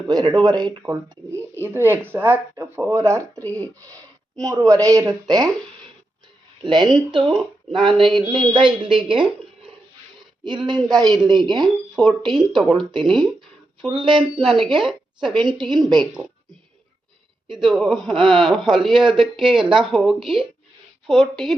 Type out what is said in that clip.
2.5 ಇಟ್ಕೊಳ್ತೀನಿ. ಇದು exact 4 R 3, 3.5 ಇರುತ್ತೆ. ಲೆಂತು ನಾನು ಇಲ್ಲಿಂದ ಇಲ್ಲಿಗೆ, ಇಲ್ಲಿಂದ ಇಲ್ಲಿಗೆ 14 ತೊಗೊಳ್ತೀನಿ. ಫುಲ್ ಲೆಂತ್ ನನಗೆ 17 ಬೇಕು. ಇದು ಹೊಲಿಯೋದಕ್ಕೆ ಎಲ್ಲ ಹೋಗಿ 14.